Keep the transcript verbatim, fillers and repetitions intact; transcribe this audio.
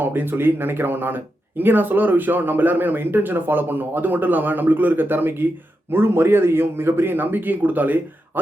அப்படின்னு சொல்லி நினைக்கிறவன் நான். இங்கே நான் சொல்ல வர விஷயம், நம்ம எல்லாருமே நம்ம இன்டென்ஷனை ஃபாலோ பண்ணணும். அது மட்டும் இல்லாமல் நம்மளுக்குள்ள இருக்க திறமைக்கு முழு மரியாதையும் மிகப்பெரிய நம்பிக்கையும் கொடுத்தாலே.